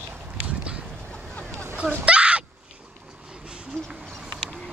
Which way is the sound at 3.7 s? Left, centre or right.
Centre.